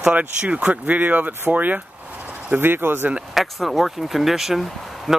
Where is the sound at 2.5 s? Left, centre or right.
Right.